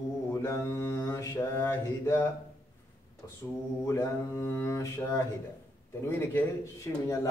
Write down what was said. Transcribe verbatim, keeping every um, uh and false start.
Rasulan shahida, rasulan shahida. Tanwini ke shinu.